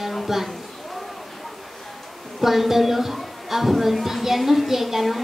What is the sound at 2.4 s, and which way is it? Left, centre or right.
Speech, centre.